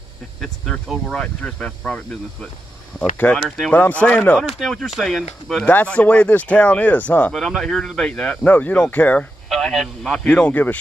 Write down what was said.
It's their total right to trespass private business, but okay. But I'm saying though, I understand what you're saying, but that's the way this town is, huh? But I'm not here to debate that. No, you don't care. You don't give a.